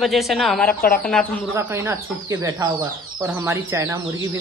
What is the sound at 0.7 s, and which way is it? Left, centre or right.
Speech, left.